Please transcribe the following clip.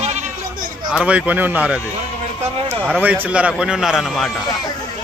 60 కొని ఉన్నారు. అది 60 చిల్లర కొని ఉన్నారన్నమాట.